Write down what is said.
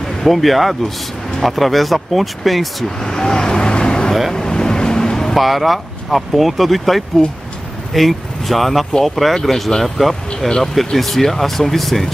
Bombeados através da Ponte Pênsil, né, para a ponta do Itaipu, já na atual Praia Grande, na época pertencia a São Vicente.